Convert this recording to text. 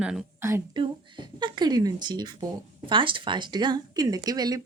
అంటూ అక్కడి నుంచి ఫాస్ట్ ఫాస్ట్గా కిందకి వెళ్ళి.